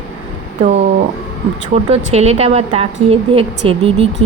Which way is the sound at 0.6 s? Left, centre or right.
Right.